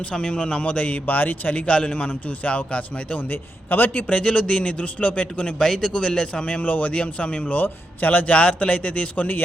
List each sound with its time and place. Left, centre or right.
0.1 s a man's voice: left
1.5 s a man's voice: left
3.2 s a man's voice: left
4.1 s a man's voice: left
5.5 s a man's voice: centre
6.6 s a man's voice: left
7.5 s a man's voice: left